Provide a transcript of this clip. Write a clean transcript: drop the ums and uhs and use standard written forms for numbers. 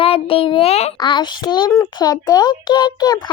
দিনে আইসক্রিম খেতে কে কে।